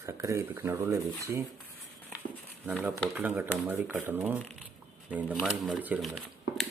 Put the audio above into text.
சர்க்கரை இதுக்கு நடுவில் வச்சு நல்லா பொட்டலம் கட்டுற மாதிரி கட்டணும். இந்த மாதிரி மடிச்சிருங்க.